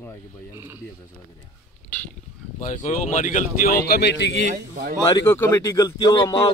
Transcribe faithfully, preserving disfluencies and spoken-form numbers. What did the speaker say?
कि भाई बढ़िया फैसला करे। भाई कोई हमारी गलती हो कमेटी की, हमारी कोई कमेटी गलती हो, हम।